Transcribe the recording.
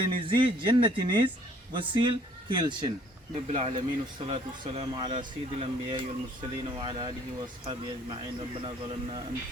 Cennetiniz vesile kılsın. Rabbil alemin ve salatu vesselamu ala seyyidil enbiya vel murselin ve ala alihi ve ashabihi ecmaîn. Rabbena zalemna.